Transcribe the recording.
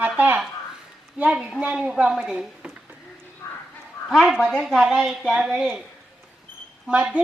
आता या विज्ञान युगामध्ये फार बदल झाला आहे. त्यावेळेस माध्यमिक.